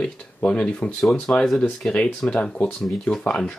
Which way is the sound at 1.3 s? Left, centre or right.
Centre.